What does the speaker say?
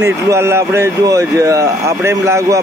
એટલું હાલ આપણે જો આપણે એમ લાગુ.